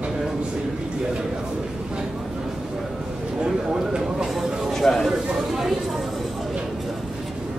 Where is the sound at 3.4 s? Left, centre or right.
Centre.